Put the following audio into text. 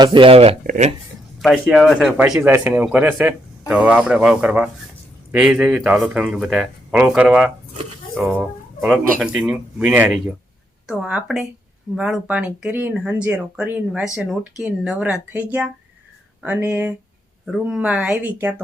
પાછી આવે, પાછી આવે છે, પાછી જાય છે ને એવું કરે છે. તો હવે આપણે વાળો કરવા બેસી જઈએ. તો હાલો ફેમિલી, બધા વાળો કરવા. તો વ્લોગમાં કન્ટિન્યુ બન્યા રહી ગયો. તો આપણે વાળું પાણી કરીને, હંજેરો કરીને, વાસણ ઉટકીને નવરા થઈ ગયા અને રૂમમાં આવી ક્યાં તો.